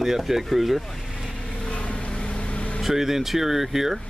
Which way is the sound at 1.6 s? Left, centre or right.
Left.